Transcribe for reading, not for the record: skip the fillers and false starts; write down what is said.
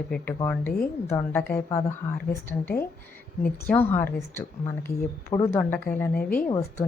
పెట్టుకోండి. దొండకాయ పాదు హార్వెస్ట్ అంటే నిత్యం హార్వెస్ట్. మనకి ఎప్పుడు దొండకాయలు అనేవి వస్తూనే.